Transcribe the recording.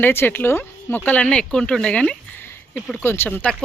చెట్లు మొక్కలన్నీ ఎక్కువ ఉంటుండే కానీ ఇప్పుడు కొంచెం తక్కువ.